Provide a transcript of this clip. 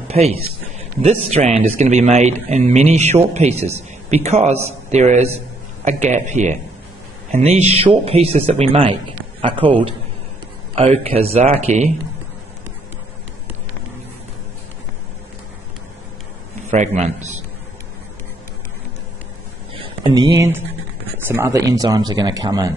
Piece. This strand is going to be made in many short pieces because there is a gap here. And these short pieces that we make are called Okazaki fragments. In the end, some other enzymes are going to come in.